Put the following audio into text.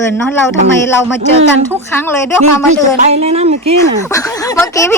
ญเนาะเราทำไมเรามาเจอกันทุกครั้งเลยด้วยความบังเอิญ ไปเลยนะเมื่อกี้น่ะ เมื่อกี้